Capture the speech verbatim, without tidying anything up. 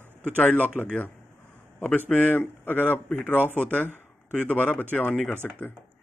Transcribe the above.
तो child lock लग गया। अब इसमें अगर आप हीटर ऑफ होता है तो ये दोबारा बच्चे ऑन नहीं कर सकते।